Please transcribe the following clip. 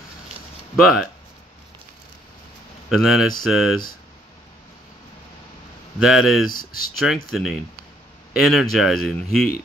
And then it says, that is strengthening, energizing.